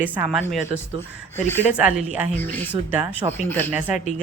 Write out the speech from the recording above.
सामान मिळत असतो. तर इकडेच आलेली आहे मी सुद्धा शॉपिंग करण्यासाठी.